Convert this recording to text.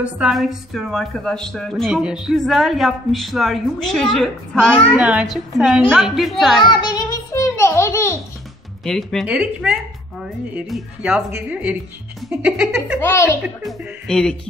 Göstermek istiyorum arkadaşlara. Bu Çok nedir? güzel yapmışlar. Yumuşacık terlik. Minnacık terlik. Minnak bir terlik. Veya benim ismim de Erik. Erik mi? Erik mi? Ay erik. Yaz geliyor erik. İsmi Erik. Erik.